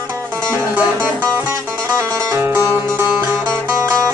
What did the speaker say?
(no speech)